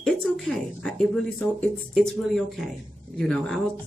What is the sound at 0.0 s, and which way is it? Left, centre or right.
Speech, centre.